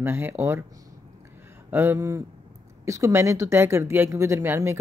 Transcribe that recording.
है। और इसको मैंने तो तय कर दिया क्योंकि दरमियान में।